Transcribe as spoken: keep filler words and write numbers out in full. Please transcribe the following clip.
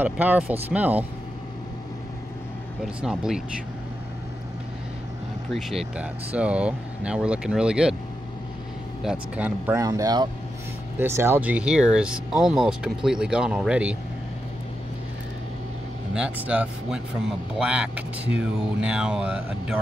Got a powerful smell, but it's not bleach. I appreciate that. So now we're looking really good. That's kind of browned out. This algae here is almost completely gone already. And that stuff went from a black to now a, a dark.